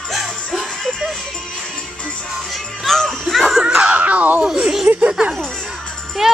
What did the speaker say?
Ow!